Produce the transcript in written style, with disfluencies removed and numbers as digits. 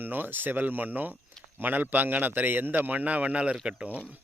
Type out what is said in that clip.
மண்ணோ செவல் மண்ணோ மணல் பாங்கான தரை எந்த மண்ணாக வேணாலும் இருக்கட்டும்.